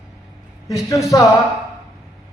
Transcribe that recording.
ಇಷ್ಟು ಸಹ.